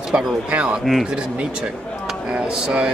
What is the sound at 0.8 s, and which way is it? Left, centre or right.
Speech, centre.